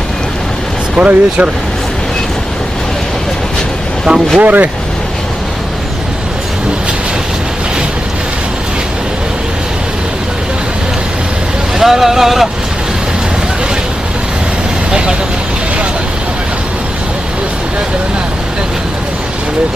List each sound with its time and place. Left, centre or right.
0.9 s speech: right
4.4 s speech: right
11.8 s speech: centre
14.9 s speech: right